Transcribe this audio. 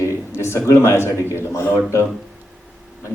जे सगळं माझ्यासाठी केलं, मला वाटतं.